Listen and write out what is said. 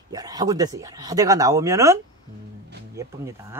여러 군데서 여러 대가 나오면은 예쁩니다.